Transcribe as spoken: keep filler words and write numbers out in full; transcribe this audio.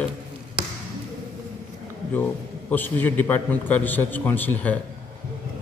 जो post graduate department का research council है।